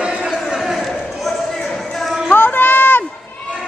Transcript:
Hold him!